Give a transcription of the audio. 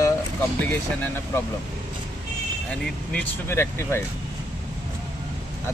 Complication and a problem and it needs to be rectified.